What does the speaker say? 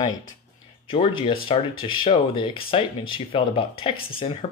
Night. Georgia started to show the excitement she felt about Texas in her.